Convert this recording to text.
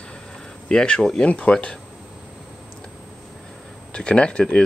The actual input to connect it